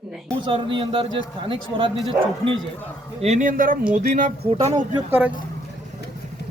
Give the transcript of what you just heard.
નહીં. જંબુસરની અંદર જે સ્થાનિક સ્વરાજની જે ચૂંટણી છે, એની અંદર આ મોદીના ફોટાનો ઉપયોગ કરે છે.